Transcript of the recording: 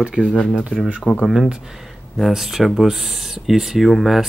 Fotkės dar neturim iš ko gamint, nes čia bus ECU.